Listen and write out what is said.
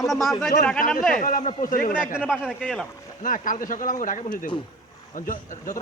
আমরা মাঝরাতে ঢাকা নামলে সকালে আমরা পৌঁছে দেবো যে কোনো একদিনের বাসা থেকে গেলাম। না, কালকে সকালে আমাকে ঢাকা পৌঁছে দেবো। যত।